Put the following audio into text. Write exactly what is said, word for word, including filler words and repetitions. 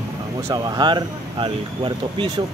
Vamos a bajar al cuarto piso.